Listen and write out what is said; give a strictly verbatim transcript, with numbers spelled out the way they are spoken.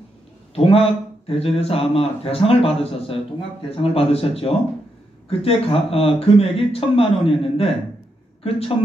동학 대전에서 아마 대상을 받으셨어요. 동학 대상을 받으셨죠. 그때 가, 어, 금액이 천만 원이었는데 그 천만